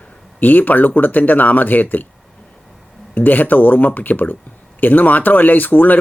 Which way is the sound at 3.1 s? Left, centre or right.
Left.